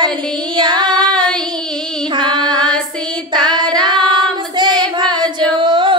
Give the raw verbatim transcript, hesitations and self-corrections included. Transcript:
चली आई। हाँ सीताराम से भजो।